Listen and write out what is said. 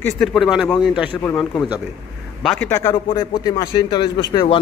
কিস্তির পরিমাণ এবং ইন্টারেস্টের পরিমাণ কমে যাবে। বাকি টাকার উপরে প্রতি মাসে ইন্টারেস্ট বসবে।